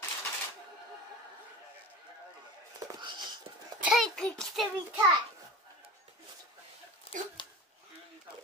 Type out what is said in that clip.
体育来てみたい。